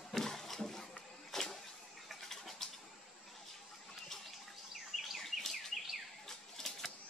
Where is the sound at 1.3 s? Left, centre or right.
Centre.